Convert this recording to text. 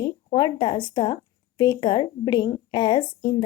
What does the baker bring as in